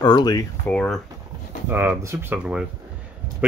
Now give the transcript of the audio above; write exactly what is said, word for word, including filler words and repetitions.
Early for uh, the Super seven wave. But